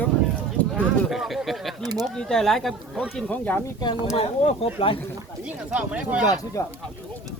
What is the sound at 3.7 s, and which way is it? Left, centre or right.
Speech, left.